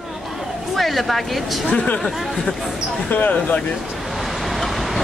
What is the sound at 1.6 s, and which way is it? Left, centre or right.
Speech, left.